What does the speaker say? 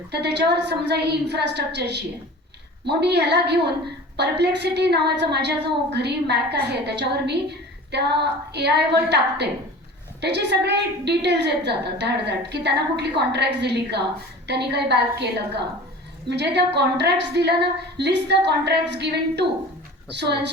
तर त्याच्यावर समजा ही इन्फ्रास्ट्रक्चरची आहे. मग मी ह्याला घेऊन परप्लेक्सिटी नावाचं माझ्या जो घरी मॅक आहे त्याच्यावर मी त्या AIवर टाकते. त्याचे सगळे डिटेल्स येत जातात धाडधाड, की त्यांना कुठली कॉन्ट्रॅक्ट दिली का, त्यांनी काही बॅक केलं का. म्हणजे त्या कॉन्ट्रॅक्ट्स दिला ना, list the contracts given to so and.